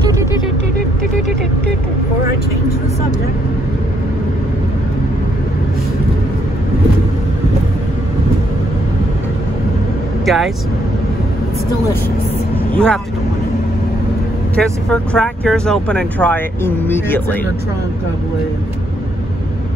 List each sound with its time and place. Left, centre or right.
10.2 s speech: centre
12.7 s speech: centre
14.5 s speech: centre